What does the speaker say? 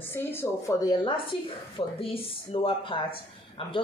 See, so for the elastic for this lower part, I'm just